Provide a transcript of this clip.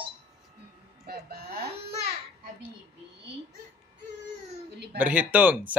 Baba. Habibi. Berhitung.